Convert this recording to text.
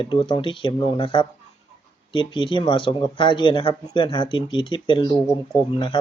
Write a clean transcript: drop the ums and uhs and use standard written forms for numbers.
ดูตรงที่เข็มลงนะครับ ตีนผีที่เหมาะสมกับผ้ายืดนะครับ เพื่อนๆหาตีนผีที่เป็นรูกลมๆนะครับ